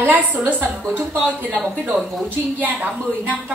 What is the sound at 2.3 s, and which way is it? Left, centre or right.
Speech, right.